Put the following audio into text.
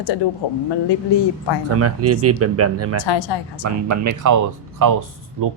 จะดูผมมันรีบๆไป ใช่ไหมรีบรีบแบนๆใช่ไหม ใช่ใช่ค่ะ มันไม่เข้าลุค